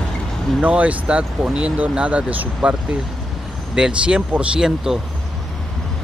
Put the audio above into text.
No está poniendo nada de su parte del 100%.